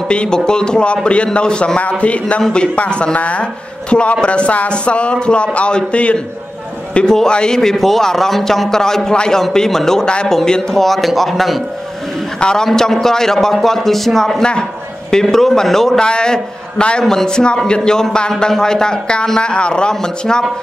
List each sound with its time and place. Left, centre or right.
0.1 s a man's voice: centre
6.9 s a sound: left
7.2 s a man's voice: centre
12.4 s a man's voice: centre